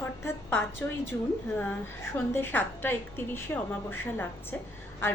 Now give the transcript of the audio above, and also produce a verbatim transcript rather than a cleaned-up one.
অর্থাৎ পাঁচই জুন সন্ধে সাতটা একতিরিশে অমাবস্যা লাগছে। আর